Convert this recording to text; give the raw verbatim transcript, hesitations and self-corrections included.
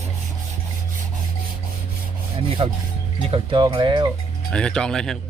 อันนี้เขานี่เขาจองแล้ว อันนี้เขาจองแล้วใช่ไหม